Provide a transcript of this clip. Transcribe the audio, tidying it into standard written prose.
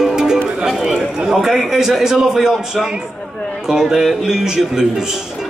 Okay, here's a lovely old song called Lose Your Blues.